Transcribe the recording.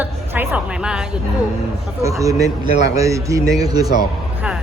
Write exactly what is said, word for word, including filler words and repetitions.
ใช้ศอกไหนมาหยุดคู่ อืม ต่อสู้ ก็คือเน้นหลักๆเลยที่เน้นก็คือศอก ค่ะ